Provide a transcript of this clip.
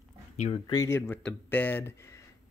You are greeted with the bed.